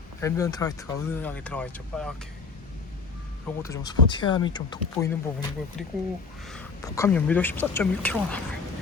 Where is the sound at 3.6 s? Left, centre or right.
Centre.